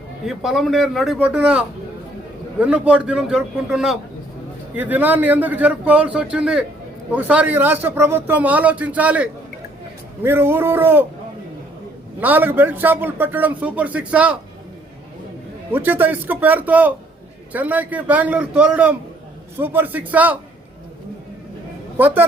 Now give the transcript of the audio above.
ఈ పలమనేరు నడిబొడ్డున వెన్నుపోటు దినం జరుపుకుంటున్నాం. ఈ దినాన్ని ఎందుకు జరుపుకోవాల్సి వచ్చింది? ఒకసారి ఈ రాష్ట్ర ప్రభుత్వం ఆలోచించాలి. మీరు ఊరూరు 4 బెల్ట్ షాపులు పెట్టడం సూపర్ సిక్సా? ఉచిత ఇసుక పేరుతో చెన్నైకి బెంగళూరు తోలడం సూపర్ సిక్సా? కొత్త